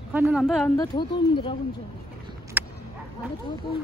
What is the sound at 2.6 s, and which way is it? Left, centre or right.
Dog, centre.